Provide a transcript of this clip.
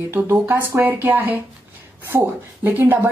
तो 2 का स्क्वायर क्या है? 4, लेकिन डबल।